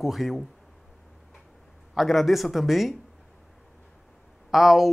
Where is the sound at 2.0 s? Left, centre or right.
Centre.